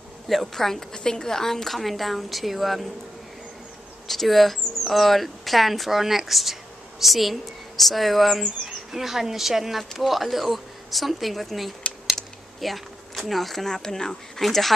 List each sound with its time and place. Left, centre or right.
0.3 s a woman's voice: centre
4.1 s a woman's voice: centre